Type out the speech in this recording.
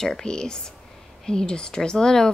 Masterpiece. And you just drizzle it over.